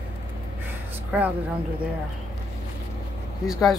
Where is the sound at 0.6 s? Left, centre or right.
Centre.